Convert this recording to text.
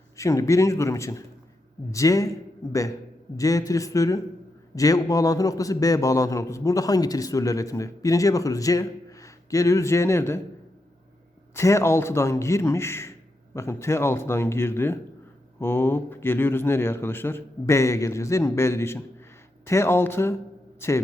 Şimdi birinci durum için C, B. C tristörü, C bağlantı noktası, B bağlantı noktası. Burada hangi tristörler iletimde? Birinciye bakıyoruz. C. Geliyoruz. C nerede? T6'dan girmiş. Bakın T6'dan girdi. Hop geliyoruz nereye arkadaşlar? B'ye geleceğiz değil mi? B dediği için. T6, T1.